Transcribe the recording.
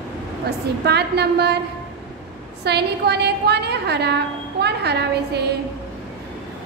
પછી 5 નંબર, સૈનિકોને કોણ હરાવે છે?